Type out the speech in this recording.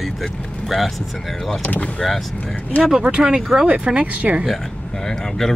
Eat the grass that's in there. Lots of good grass in there. Yeah, but we're trying to grow it for next year. Yeah, all right. I've got to.